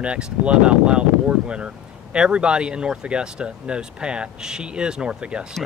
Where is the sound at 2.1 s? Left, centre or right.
Centre.